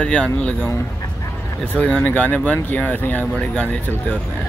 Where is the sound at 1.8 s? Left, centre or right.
Centre.